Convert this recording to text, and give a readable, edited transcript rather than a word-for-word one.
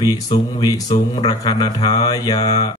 Visuṃ visuṃ rakkhaṇatthāya